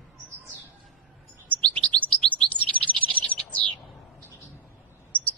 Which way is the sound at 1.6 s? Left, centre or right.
Centre.